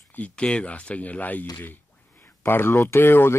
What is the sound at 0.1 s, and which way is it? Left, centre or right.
Speech, centre.